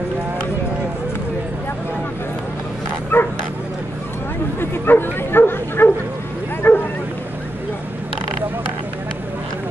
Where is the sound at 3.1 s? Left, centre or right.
Left.